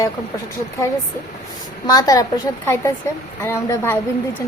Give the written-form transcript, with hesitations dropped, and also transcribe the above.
এখন প্রসাদ টসাদ খাই যাচ্ছি, মা তারা প্রসাদ খাইতেছে, আর আমরা ভাই বোন দুজন।